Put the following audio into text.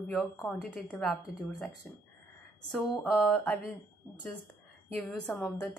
Your quantitative aptitude section. So I will just give you some of the